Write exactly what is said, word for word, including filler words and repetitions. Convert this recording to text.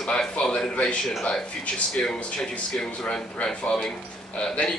About farmer-led innovation, about future skills, changing skills around, around farming. Uh, then you